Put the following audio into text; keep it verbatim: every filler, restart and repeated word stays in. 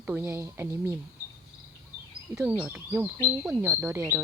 ตัวใหญ่อันนี้มิม อีเทิงยอดยมพูนยอดดอแดดอ